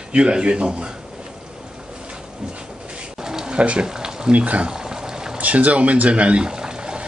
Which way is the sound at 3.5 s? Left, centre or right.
Right.